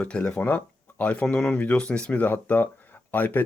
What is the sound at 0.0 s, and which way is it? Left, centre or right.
Speech, centre.